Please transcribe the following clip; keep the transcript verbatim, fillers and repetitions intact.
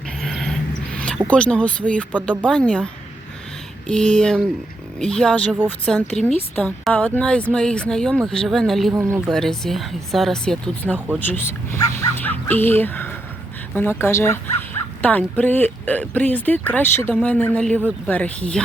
У кожного свої вподобання. І я живу в центрі міста, а одна із моїх знайомих живе на лівому березі. Зараз я тут знаходжусь. І вона каже: "Тань, при, е, приїзди краще до мене на лівий берег". Я